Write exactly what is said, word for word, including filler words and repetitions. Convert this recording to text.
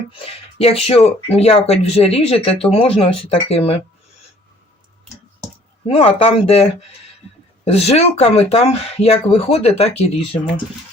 Якщо м'якоть вже ріжете, то можна ось такими. Ну, а там, де з жилками, там як виходить, так і ріжемо.